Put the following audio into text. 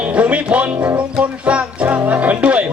ภูมิพล รวมพลสร้างชาติ มันด้วย